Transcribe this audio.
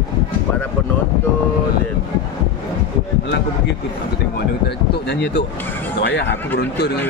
Para penonton. Malam aku pergi, aku tengok dia kata, "Tok nyanyi Tok." Tak payah, aku penonton dengan.